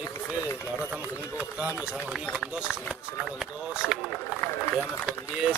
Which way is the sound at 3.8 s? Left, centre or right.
Centre.